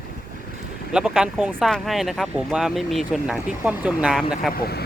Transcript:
รับประกันโครงสร้างให้นะครับผมว่าไม่มีชนหนังที่คว่ำจมน้ำนะครับผม